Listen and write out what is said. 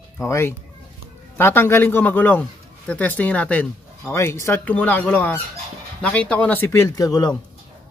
Okay. Tatanggalin ko, magulong. Tetestingin natin. Okay, start ko muna, kagulong ha. Nakita ko na si field, kagulong.